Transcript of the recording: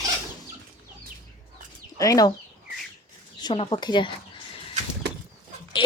এই নাও সোনা পাখিরা।